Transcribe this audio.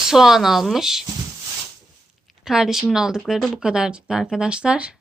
Soğan almış. Kardeşimin aldıkları da bu kadarcık arkadaşlar.